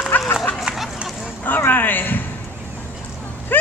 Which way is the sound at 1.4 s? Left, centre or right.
Left.